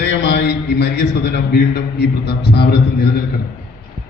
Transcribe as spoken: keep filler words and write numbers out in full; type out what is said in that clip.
മായി ഈ മരിയ സദനം വീണ്ടും ഈ സ്ഥാപനത്തിൽ നിലനിൽക്കണം.